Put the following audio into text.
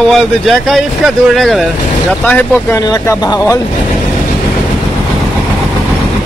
O óleo do jack aí fica duro, né, galera? Já tá rebocando, não acabar o óleo.